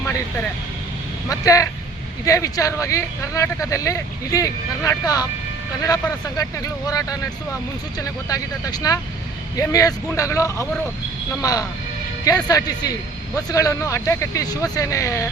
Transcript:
ಮಾಡಿರ್ತಾರೆ. ಮತ್ತು ಇದೇ ವಿಚಾರವಾಗಿ ಕರ್ನಾಟಕದಲ್ಲಿ ಇಡೀ ಕರ್ನಾಟಕ ಕನ್ನಡ ಪರ ಸಂಘಟನೆಗಳು ಹೋರಾಟ ನಡೆಸುವ ಮುನ್ಸೂಚನೆ ಗೊತ್ತಾಗಿದ್ದ ತಕ್ಷಣ MES ಗೂಂಡಾಗಳು ಅವರು ನಮ್ಮ KSRTC ಬಸ್ಗಳನ್ನು ಅಡ್ಡಕಟ್ಟಿ ಶಿವಸೇನೆ.